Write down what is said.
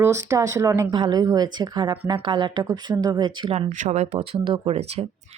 রোস্টটা আসলে অনেক ভালোই হয়েছে, খারাপ না। কালারটা খুব সুন্দর হয়েছিল আর সবাই পছন্দ করেছে।